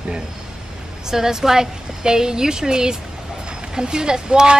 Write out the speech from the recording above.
So that's why they usually confuse as guai.